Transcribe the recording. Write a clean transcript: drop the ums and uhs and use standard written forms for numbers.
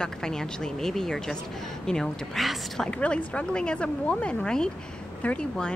Financially, maybe you're just, you know, depressed, like really struggling as a woman, right? 31.